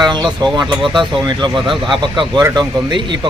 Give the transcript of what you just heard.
సోగం అట్లా పోతా, సోగం ఇట్లా పోతా. ఆ పక్క గోరెటొంక ఉంది, ఈ పక్క.